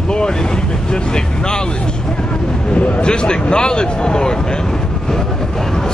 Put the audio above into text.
Lord and even just acknowledge the Lord, man.